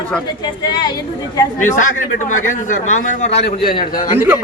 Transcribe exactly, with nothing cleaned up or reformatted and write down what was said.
తెచ్చేస్తే ఎందుకు తెచ్చేస్తారు? మీ సాకిని పెట్టి మాకేం సార్, మా అమ్మాయిని కూడా రానికుండా చేసినాడు సార్. అందుకే.